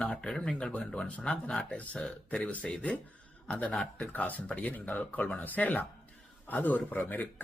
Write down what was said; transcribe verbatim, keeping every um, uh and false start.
நாட்டிலும் நீங்கள் வேண்டும்னு சொன்னால் அந்த நாட்டை ச- தெரிவு செய்து அந்த நாட்டு காசின்படியே நீங்கள் கொள்வனவு செய்யலாம். அது ஒரு புறம் இருக்க.